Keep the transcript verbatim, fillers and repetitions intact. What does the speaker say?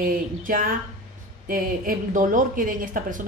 Ya eh, el dolor quede en esta persona.